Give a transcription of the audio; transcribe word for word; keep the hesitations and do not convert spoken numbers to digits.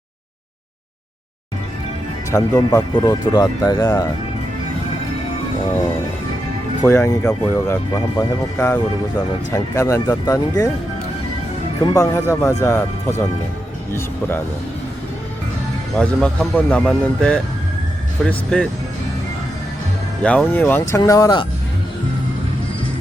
잔돈 밖으로 들어왔다가 어, 고양이가 보여갖고 한번 해볼까 그러고서는 잠깐 앉았다는 게 금방 하자마자 터졌네. 이십 불 안에. 마지막 한 번 남았는데 free spin. 야옹이 왕창 나와라.